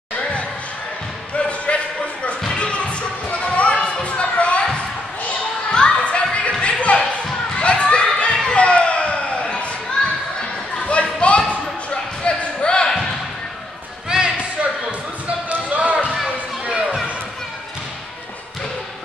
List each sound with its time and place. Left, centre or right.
1.7 s a sound: left
2.5 s music: left
5.7 s a sound: left
10.0 s children playing: left
10.8 s basketball bounce: left
14.0 s basketball bounce: right
16.3 s children playing: right